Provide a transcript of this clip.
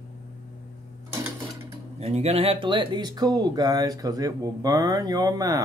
And you're going to have to let these cool, guys, because it will burn your mouth.